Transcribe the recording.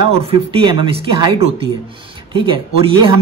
और 50 mm इसकी height होती है, ठीक है। और ये हम।